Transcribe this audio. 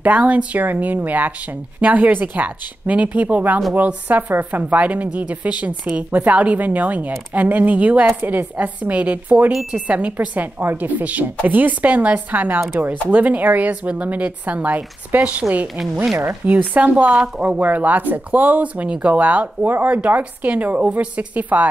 Balance your immune reaction. Now here's a catch. Many people around the world suffer from vitamin D deficiency without even knowing it. And in the US, it is estimated 40 to 70% are deficient. If you spend less time outdoors, live in areas with limited sunlight, especially in winter, use sunblock or wear lots of clothes when you go out, or are dark-skinned or over 65,